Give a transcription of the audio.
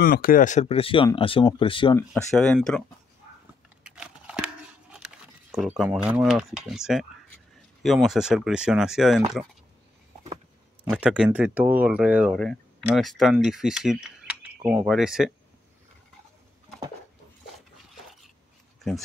Nos queda hacer presión, hacemos presión hacia adentro, colocamos la nueva, fíjense, y vamos a hacer presión hacia adentro hasta que entre todo alrededor, ¿eh? No es tan difícil como parece. Fíjense.